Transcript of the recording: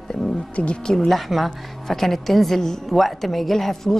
تجيب كيلو لحمه، فكانت تنزل وقت ما يجي لها فلوس.